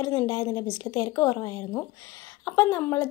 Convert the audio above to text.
ഉണ്ടായിരുന്നില്ല, ബസ്സിൽ തിരക്ക് കുറവായിരുന്നു. അപ്പം നമ്മൾ